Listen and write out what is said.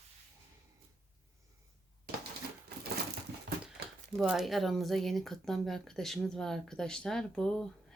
Bu ay aramıza yeni katılan bir arkadaşımız var arkadaşlar. Bu